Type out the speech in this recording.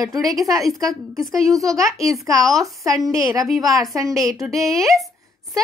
Today के साथ इसका किसका यूज होगा? इज का। और संडे, रविवार, Sunday, today is.